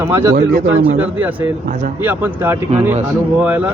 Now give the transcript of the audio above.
समाजातील लोकांची गर्दी असेल, ही आपण त्या ठिकाणी अनुभवायला.